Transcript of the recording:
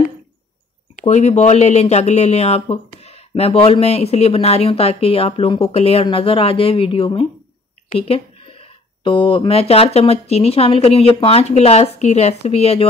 कोई भी बॉल ले लें, जग ले लें आप। मैं बॉल में इसलिए बना रही हूँ ताकि आप लोगों को क्लियर नज़र आ जाए वीडियो में, ठीक है। तो मैं 4 चम्मच चीनी शामिल कर रही हूँ। ये 5 गिलास की रेसिपी है जो।